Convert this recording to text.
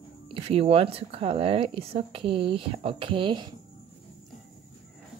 If you want to color, it's okay. Okay.